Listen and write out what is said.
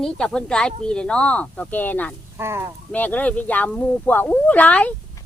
นี้จากเพิ่นหลายปีเลยเนาะต่อแกนั่น ค่ะ แม่ก็เลยพยายามหมู่พวกอู้หลาย